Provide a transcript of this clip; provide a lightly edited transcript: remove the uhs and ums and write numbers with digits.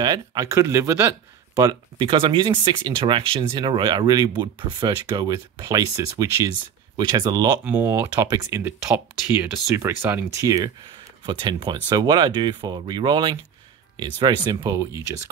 Bad. I could live with it, but because I'm using 6 interactions in a row, I really would prefer to go with places, which has a lot more topics in the top tier, the super exciting tier, for 10 points. So what I do for rerolling is very simple. You just